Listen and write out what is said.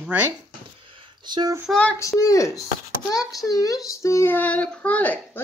Right? So Fox News, they had a product.